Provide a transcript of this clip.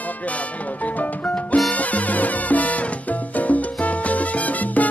Oke, amigo Chino.